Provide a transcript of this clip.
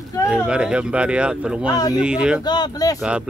Everybody help everybody out for the ones in need here. God bless you. God.